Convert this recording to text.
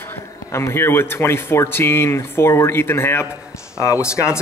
I'm here with 2014 forward Ethan Happ, Wisconsin.